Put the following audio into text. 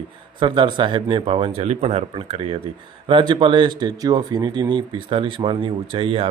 સરદાર સાહેબને ભાવાંજલિ પણ અર્પણ કરી હતી. રાજ્યપાલે સ્ટેચ્યુ ઓફ યુનિટીની 45 માળની ઊંચાઈએ.